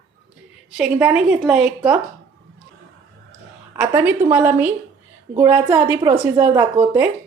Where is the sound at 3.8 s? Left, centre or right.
Centre.